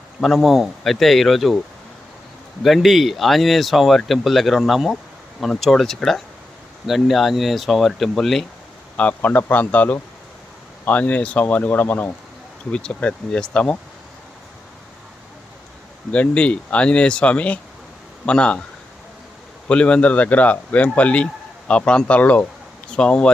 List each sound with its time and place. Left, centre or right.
0.2 s speech: centre
2.6 s speech: centre
9.0 s speech: centre
12.7 s speech: centre
16.1 s speech: centre
19.6 s speech: centre